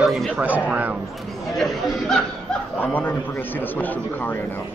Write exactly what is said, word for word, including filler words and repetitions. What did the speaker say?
Very impressive round. I'm wondering if we're going to see the switch to Lucario now.